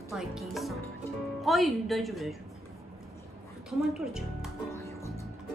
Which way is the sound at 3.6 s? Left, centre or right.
Centre.